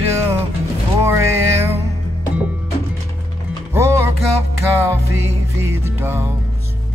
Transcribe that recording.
Up at 4 a.m. Pour a cup of coffee, feed the dogs.